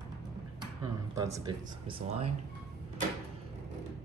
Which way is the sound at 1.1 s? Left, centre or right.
Centre.